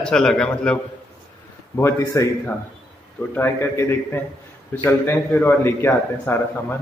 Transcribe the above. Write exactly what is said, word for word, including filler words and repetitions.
अच्छा लगा, मतलब बहुत ही सही था। तो ट्राई करके देखते हैं। तो चलते हैं फिर और लेके आते हैं सारा सामान।